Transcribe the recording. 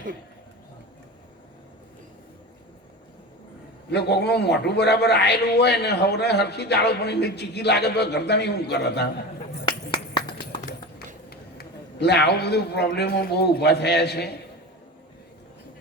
એટલે કોકનું મોઢું બરાબર આયેલું હોય ને હવને હરખી દાળો પણ એને ચીકી લાગે તો ગરદણી શું કરે તા? એટલે આવું બધું પ્રોબ્લેમો બહુ ઊભા થયા છે.